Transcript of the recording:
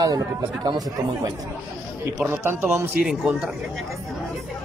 De lo que platicamos se tomó en cuenta. Y por lo tanto vamos a ir en contra.